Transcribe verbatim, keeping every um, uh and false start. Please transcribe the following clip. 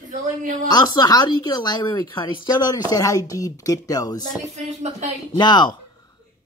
Leave me alone. Also, how do you get a library card? I still don't understand how you do you get those. Let me finish my page. No.